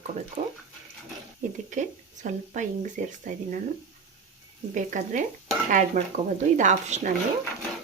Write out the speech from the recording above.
ಹಾಕೋಬೇಕು. ಇದಕ್ಕೆ ಸ್ವಲ್ಪ ಹಿಂಗೆ ಸೇರಿಸ್ತಾ ಇದ್ದೀನಿ ನಾನು. ಬೇಕಾದರೆ ಆ್ಯಡ್ ಮಾಡ್ಕೋಬೋದು, ಇದು ಆಪ್ಷನಲ್ಲು.